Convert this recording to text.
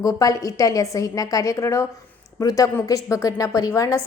ગોપાલ ઇટાલિયા સહિતના કાર્યકરો મૃતક મુકેશ ભગતના પરિવારના.